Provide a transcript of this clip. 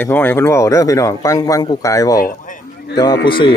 ห้อยคนเว้าเด้อพี่น้องฟังผู้ขายเว้า แต่ว่าผู้ซื้อ